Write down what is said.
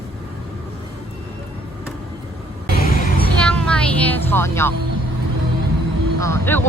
치앙마이의 저녁.